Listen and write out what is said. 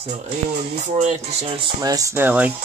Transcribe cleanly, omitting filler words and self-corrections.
So anyway, before I actually start, smash that like